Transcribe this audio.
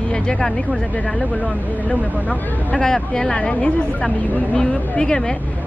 ရချက်ကနေခွန်စပြတာအလုပ်ကိုလုပ်အောင်လုပ်မယ်ပေါ့နော်။တခါကပြန်လာတယ်ငင်းစုစီစာမယူဘူးမယူပေးခဲ့မယ်။